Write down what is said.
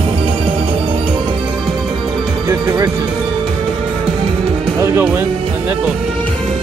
Gypsy Riches. That was a good win. A nickel.